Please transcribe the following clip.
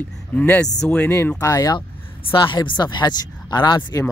الناس زوينين نقايه، صاحب صفحة رالف.